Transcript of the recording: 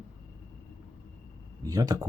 Я таку.